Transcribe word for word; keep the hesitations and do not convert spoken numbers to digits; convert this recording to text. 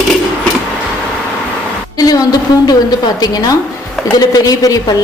இதில் வந்து பூண்டு வந்து பார்த்தீங்கன்னா இதில் பெரிய பெரிய பல்.